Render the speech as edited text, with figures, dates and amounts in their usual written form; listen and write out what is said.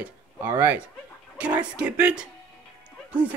Alright. Can I skip it? Please.